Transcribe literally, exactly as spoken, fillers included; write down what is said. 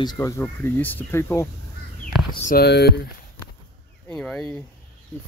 These guys are all pretty used to people. So anyway, you